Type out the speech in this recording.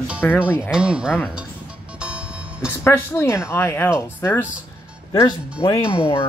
There's barely any runners. Especially in ILs. There's way more.